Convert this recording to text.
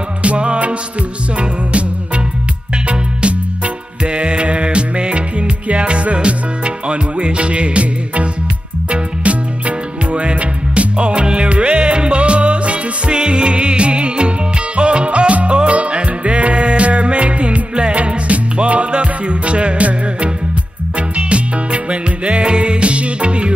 Once too soon. They're making castles on wishes when only rainbows to see. Oh, oh, oh, and they're making plans for the future when they should be.